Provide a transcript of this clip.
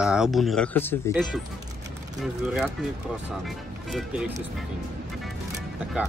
Абонираха се вече. Ето, невероятния круасан за 30 стотинки. Така.